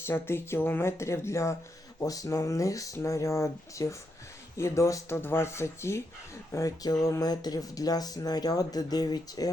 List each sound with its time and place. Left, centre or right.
0.0 s speech: left
2.0 s speech: left